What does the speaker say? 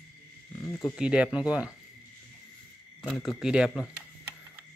Cực kỳ đẹp luôn các bạn. Con này cực kỳ đẹp luôn.